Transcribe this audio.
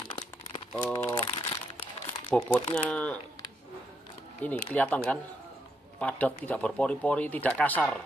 Bobotnya ini kelihatan kan, padat, tidak berpori-pori, tidak kasar.